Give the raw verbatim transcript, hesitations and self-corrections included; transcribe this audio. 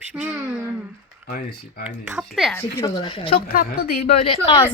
Pişmiş. Hmm. Aynı şey, aynı şey. Tatlı yani. Çok, Şekil olarak aynı. çok tatlı değil böyle Çok- az.